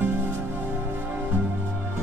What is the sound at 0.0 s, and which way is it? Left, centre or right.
Music, right.